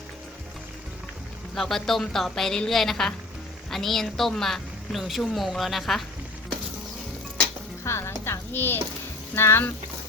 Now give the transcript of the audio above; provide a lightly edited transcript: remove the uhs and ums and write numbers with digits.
เราก็ต้มต่อไปเรื่อยๆนะคะ อันนี้ยันต้มมา1 ชั่วโมงแล้วนะคะ ค่ะหลังจากที่น้ำ